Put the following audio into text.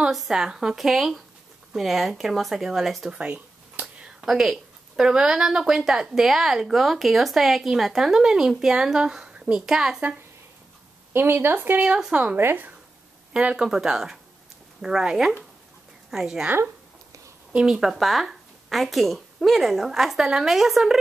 Hermosa, ¿ok? Miren qué hermosa quedó la estufa ahí. Ok, pero me voy dando cuenta de algo, que yo estoy aquí matándome, limpiando mi casa. Y mis dos queridos hombres en el computador. Ryan, allá. Y mi papá aquí. Mírenlo, hasta la media sonrisa.